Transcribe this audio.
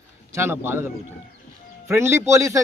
చాలా బాధ కలుగుతుంది. Friendly police.